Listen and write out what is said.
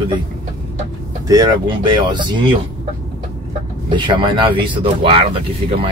De ter algum BOzinho, deixar mais na vista do guarda, que fica mais.